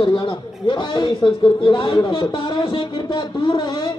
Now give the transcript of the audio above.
हरियाणा। ये भाई संस्कृति लाइट के तारों से कृपया दूर रहे।